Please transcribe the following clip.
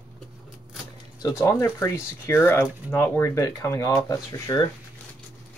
So it's on there pretty secure. I'm not worried about it coming off, that's for sure.